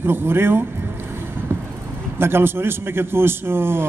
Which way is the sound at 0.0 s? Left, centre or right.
Right.